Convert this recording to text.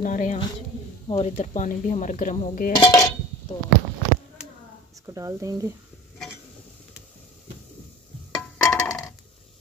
बना रहे हैं आज। और इधर पानी भी हमारा गर्म हो गया है, तो इसको डाल देंगे।